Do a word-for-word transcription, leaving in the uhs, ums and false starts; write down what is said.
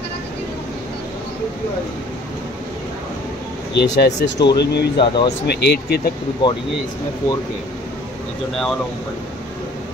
ये शायद से स्टोरेज में भी ज़्यादा और इसमें एट के तक रिकॉर्डिंग है, इसमें फोर के है। ये जो नया वाला मोबाइल है।